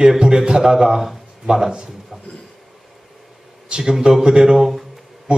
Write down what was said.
불에 타다가 말았습니까? 지금도 그대로.